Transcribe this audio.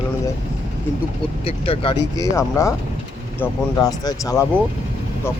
চালানো যায়। কিন্তু প্রত্যেকটা গাড়িকে আমরা যখন রাস্তায় চালাবো তখন।